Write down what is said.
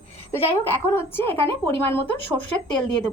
তো যাই হোক, এখন হচ্ছে এখানে পরিমাণ মতন সর্ষের তেল দিয়ে দেবো।